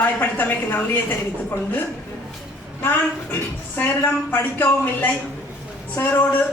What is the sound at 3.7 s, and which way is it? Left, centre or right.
A woman's voice, left.